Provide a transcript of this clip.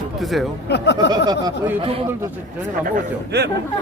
드세요. 우리 유튜버들도 저녁 안 먹었죠? 예.